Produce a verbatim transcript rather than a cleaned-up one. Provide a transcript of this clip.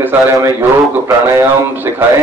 सारे हमें योग प्राणायाम सिखाए।